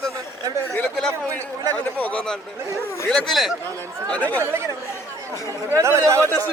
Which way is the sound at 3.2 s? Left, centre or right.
Centre.